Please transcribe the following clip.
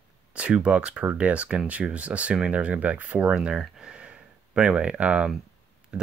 $2 per disc, and she was assuming there was gonna be like four in there. But anyway,